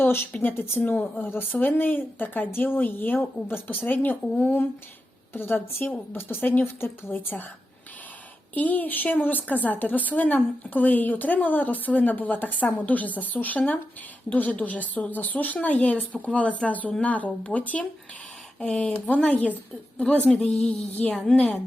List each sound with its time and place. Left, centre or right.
0.0 s a woman's voice: left
5.3 s a woman's voice: left
8.5 s a woman's voice: left
20.4 s a woman's voice: centre
20.7 s a woman's voice: left
21.2 s a woman's voice: centre